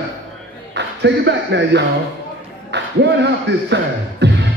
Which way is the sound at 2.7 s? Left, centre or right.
Right.